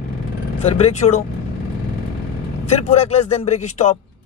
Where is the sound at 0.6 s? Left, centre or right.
Centre.